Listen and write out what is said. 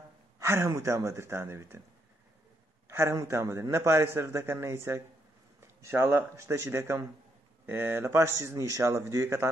هەر هەمووتان بەدرتان دەبیتن، هەر هەمووتان بەدر، نە پارەی سەرف دەکەن نە هیچێک. ئینشاءڵڵا شتێکی دەکەم لە پاش season ی ئینشاءڵڵا ڤیدیۆیەکەتان.